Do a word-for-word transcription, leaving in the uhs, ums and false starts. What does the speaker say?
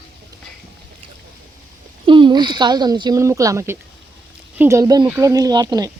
మూతి కాలుతుంది చీమని ముక్కలు ఆమెకి. జలుబై ముక్కులో నీళ్ళు కారుతున్నాయి.